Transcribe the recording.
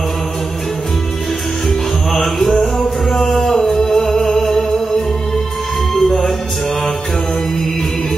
ผ่านแล้วพราก ลัดจากกัน